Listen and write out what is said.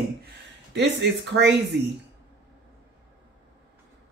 This is crazy.